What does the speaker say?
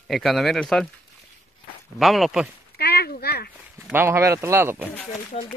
Y cuando mire el sol, vámonos pues. Cara jugada. Vamos a ver otro lado pues.